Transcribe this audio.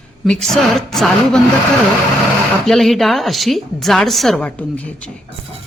Mixer चालू बंद करत आपल्याला ही डाळ अशी जाडसर वाटून घ्यायची.